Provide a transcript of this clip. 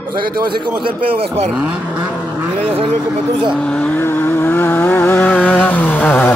O sea que te voy a decir cómo está el pedo, Gaspar. Mira, ya salió el Compatusa.